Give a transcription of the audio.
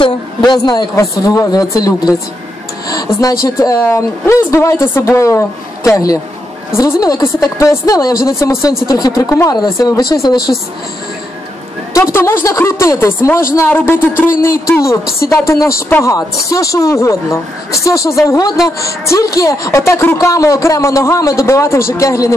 Бо я знаю, як вас у Львові оце люблять. Значить, ну і збивайте з собою кеглі. Зрозуміло, якось я так пояснила, я вже на цьому сонці трохи прикумарилася, вибачаюся, але щось. Тобто можна крутитись, можна робити тройний тулуп, сідати на шпагат, все що угодно, все що завгодно, тільки отак руками, окремо ногами добивати вже кеглі не.